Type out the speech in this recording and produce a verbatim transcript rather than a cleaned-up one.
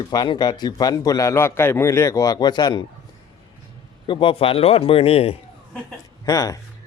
ฝันก็สิฝันพุ่นละรอใกล้มือเลขออกว่าซั่น คือบ่ฝันรถมือนี้ ฮะ